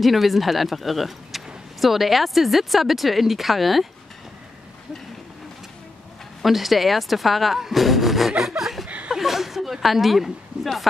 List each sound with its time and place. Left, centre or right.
0.0 s speech: centre
6.4 s speech: centre
8.3 s chuckle: centre
8.8 s chuckle: right
9.1 s a sound: centre
9.9 s speech: centre